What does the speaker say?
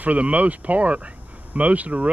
For the most part, most of the